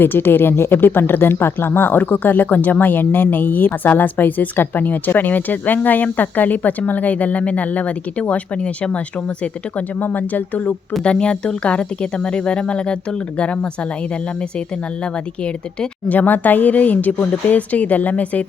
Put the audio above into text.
வெஜிடேரியன்ல எப்படி பண்ணுறதுன்னு பார்க்கலாமா? ஒரு குக்கரில் கொஞ்சமாக எண்ணெய், நெய், மசாலா ஸ்பைசஸ், கட் பண்ணி வச்ச வெங்காயம், தக்காளி, பச்சை மிளகாய் இதெல்லாமே நல்லா வதக்கிட்டு வாஷ் பண்ணி வச்ச மஷ்ரூமும் சேர்த்துட்டு கொஞ்சமாக மஞ்சள் தூள், உப்பு, தனியாத்தூள், காரத்துக்கு ஏற்ற மாதிரி வர மிளகாத்தூள், கரம் மசாலா இதெல்லாமே சேர்த்து நல்லா வதக்கி எடுத்துட்டு கொஞ்சமாக தயிர், இஞ்சி பூண்டு பேஸ்ட்டு இதெல்லாமே சேர்த்து.